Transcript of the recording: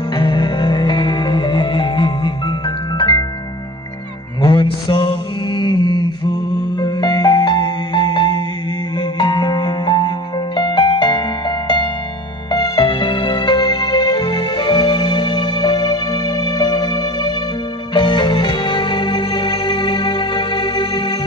Anh nguồn sống vui.